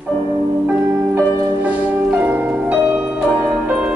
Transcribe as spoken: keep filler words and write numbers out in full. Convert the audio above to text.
(no speech)